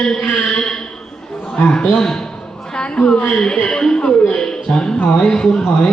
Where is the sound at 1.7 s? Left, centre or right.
Left.